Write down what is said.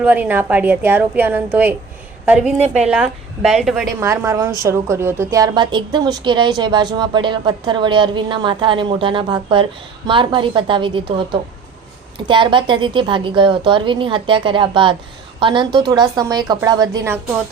ખોલવાની ના પાડી હતી. આરોપી અનંતોએ અરવિંદને પહેલા બેલ્ટ વડે માર મારવાનું શરૂ કર્યું હતું. ત્યારબાદ એકદમ ઉશ્કેરાઈ જઈ બાજુમાં પડેલા પથ્થર વડે અરવિંદના માથા અને મોઢાના ભાગ પર માર મારી પતાવી દીધો હતો. ત્યારબાદ ત્યાંથી તે ભાગી ગયો હતો. અરવિંદની હત્યા કર્યા બાદ અનંતો થોડા સમયે કપડાં બદલી નાખતો હતો.